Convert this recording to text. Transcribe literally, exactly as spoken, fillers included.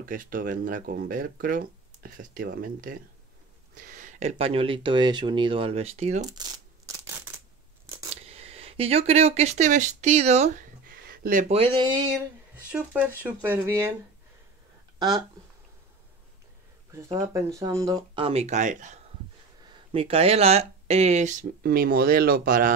Que esto vendrá con velcro, efectivamente. El pañuelito es unido al vestido. Y yo creo que este vestido le puede ir súper, súper bien a... Pues estaba pensando a Micaela. Micaela es mi modelo para